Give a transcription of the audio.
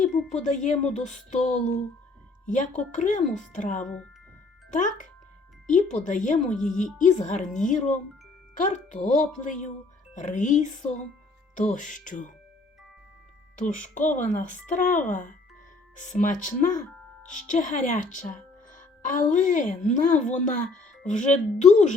Рибу подаємо до столу як окрему страву, так і подаємо її із гарніром, картоплею, рисом тощо. Тушкована страва смачна ще гаряча, але нам вона вже дуже.